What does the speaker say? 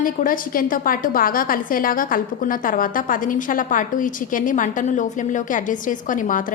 కూడా చికెన్తో పాటు బాగా కలిసేలాగా కలుపుకున్న తర్వాత 10 నిమిషాల పాటు ఈ చికెన్ని మంటను లో ఫ్లేమ్లోకి అడ్జస్ట్ చేసుకొని మాత్రమే.